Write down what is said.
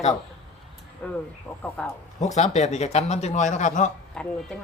เออ699 638นี่ก็กันน้ำจังหน่อยเนาะครับเนาะ กันจัง